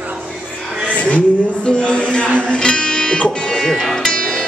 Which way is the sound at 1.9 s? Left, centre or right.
Left.